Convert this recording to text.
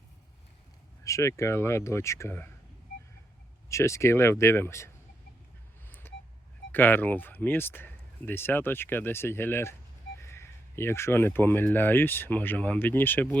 Шоколадочка. Чеський лев, дивимось. Карлов міст, десяточка, 10 гелер. Якщо не помиляюсь, може, вам видніше буде.